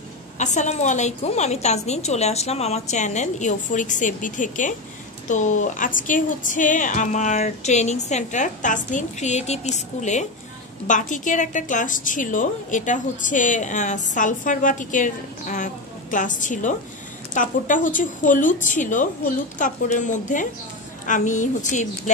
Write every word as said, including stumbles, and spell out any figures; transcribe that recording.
আসসালামু আলাইকুম, আমি তাজনিন চলে আসলাম আমার চ্যানেল ইউফোরিক সেব্বি থেকে। তো আজকে হচ্ছে আমার training centre Taznin creative স্কুলে বাটিকের একটা ক্লাস ছিল। এটা হচ্ছে সালফার বাটিকের ক্লাস ছিল। কাপড়টা হচ্ছে হলুদ ছিল, হলুদ কাপড়ের মধ্যে আমি হচ্ছে।